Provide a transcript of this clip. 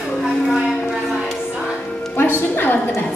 You have your eye on the rabbi's son. Why shouldn't I want the best?